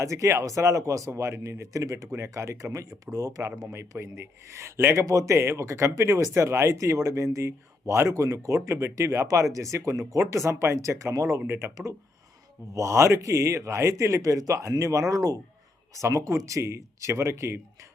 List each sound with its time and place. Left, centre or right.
0.0 s speech: right
3.7 s speech: right
11.3 s speech: right
12.7 s speech: right